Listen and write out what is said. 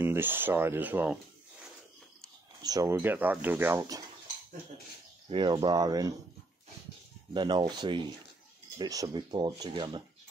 This side as well. So we'll get that dug out, the aerobar in, then all three bits will be poured together.